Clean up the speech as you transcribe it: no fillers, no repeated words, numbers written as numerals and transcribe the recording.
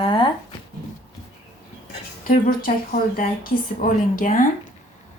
To'rtburchak holda kesib olingan.